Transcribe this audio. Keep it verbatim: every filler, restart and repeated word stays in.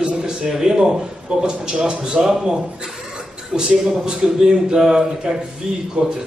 Zato ker se je vemo, pa pač počasi pozabimo. Osebno pa poskrbim, da nekako vi kot